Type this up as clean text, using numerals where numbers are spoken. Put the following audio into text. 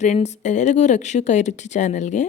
Friends, ಎಲ್ಲರಿಗೂ ರಕ್ಷು ಕೈರುಚಿ ಚಾನಲ್ಗೆ.